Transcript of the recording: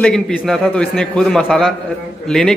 लेकिन पीसना था, तो इसने खुद मसाला लेने।